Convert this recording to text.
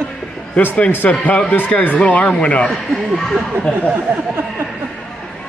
This thing said, this guy's little arm went up.